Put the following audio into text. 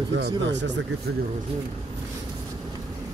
Да, сейчас я кондиционер возьму.